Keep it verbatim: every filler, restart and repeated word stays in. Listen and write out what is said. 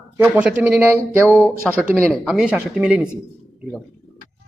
কেউ পঁয়ষট্টি মিলি নেয়, কেউ সাতষট্টি মিলি নেয়। আমি সাতষট্টি মিলি নিছি। ঠিক আছে।